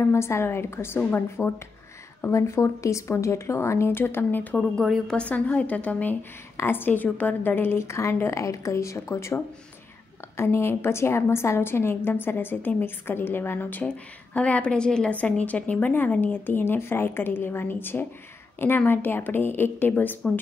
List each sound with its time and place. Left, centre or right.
0.0 s a woman's voice: left
2.3 s speech: left
5.0 s speech: centre
6.5 s a woman's voice: left